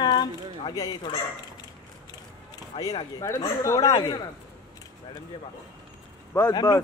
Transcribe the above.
आगे आइए थोड़ा सा, आइए ना आगे। मैडम थोड़ा आगे। मैडम जी बस बस।